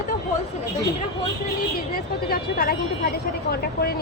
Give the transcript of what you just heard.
তো হোলসেলে, তোমরা যারা হোলসেলে নিয়ে বিজনেস করতে যাচ্ছ তারা কিন্তু ভাইদের সাথে কন্ট্যাক্ট করে।